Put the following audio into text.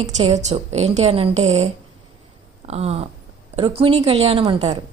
చేయొచ్చు. ఏంటి అని అంటే రుక్మిణీ కళ్యాణం అంటారు.